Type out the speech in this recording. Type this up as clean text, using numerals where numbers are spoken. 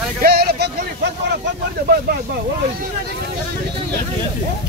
એ પગ ખાલી, પગ મારો, પગ મારજો, બસ બસ બસ.